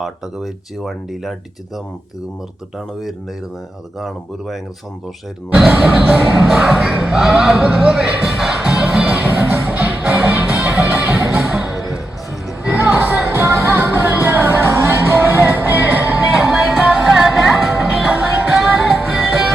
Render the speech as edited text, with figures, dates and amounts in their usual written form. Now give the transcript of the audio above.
പാട്ടൊക്കെ വെച്ച് വണ്ടിയിൽ അടിച്ച് തിമിർത്തിട്ടാണ് വരുന്നുണ്ടായിരുന്നത്. അത് കാണുമ്പോൾ ഒരു ഭയങ്കര സന്തോഷമായിരുന്നു. അവരെ സ്വീകരിച്ചു.